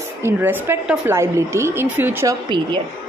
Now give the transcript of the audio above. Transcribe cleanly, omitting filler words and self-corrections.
In respect of liability in future period.